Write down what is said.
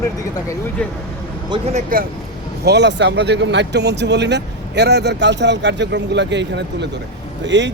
দিকে তাকাই, ওই যে ওইখানে একটা হল আছে, আমরা যেরকম নাট্যমঞ্চ বলি না, এরা এদের কালচারাল কার্যক্রমগুলোকে এইখানে তুলে ধরে। তো এই